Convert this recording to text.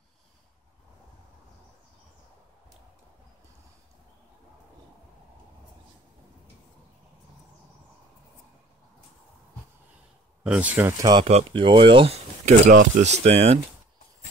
I'm just going to top up the oil, get it off this stand.